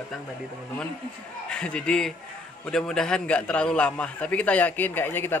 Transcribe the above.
Datang tadi teman-teman. Jadi mudah-mudahan nggak terlalu lama. Tapi kita yakin kayaknya kita.